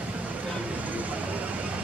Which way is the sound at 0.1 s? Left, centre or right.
Right.